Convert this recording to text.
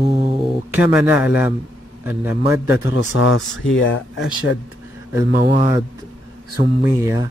وكما نعلم أن مادة الرصاص هي أشد المواد سمية.